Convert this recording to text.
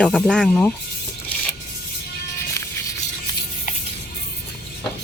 ยวกับล่างเนาะ